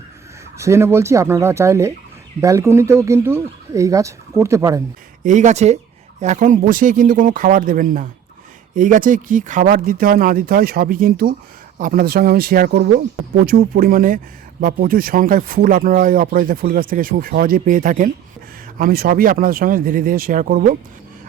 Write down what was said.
সেই জন্য বলছি আপনারা চাইলে ব্যালকনিতেও কিন্তু এই গাছ করতে পারেন। এই গাছে এখন বসিয়ে কিন্তু কোনো খাবার দেবেন না। এই গাছে কি খাবার দিতে হয় না দিতে হয় সবই কিন্তু আপনাদের সঙ্গে আমি শেয়ার করব। প্রচুর পরিমাণে বা প্রচুর সংখ্যায় ফুল আপনারা এই অপরাজিতা ফুল গাছ থেকে খুব সহজে পেয়ে থাকেন। আমি সবই আপনাদের সঙ্গে ধীরে ধীরে শেয়ার করব।